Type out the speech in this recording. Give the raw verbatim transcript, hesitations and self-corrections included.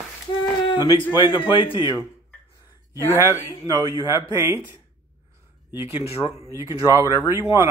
Let me explain the play to you. You have no, you have paint. You can draw. You can draw whatever you want.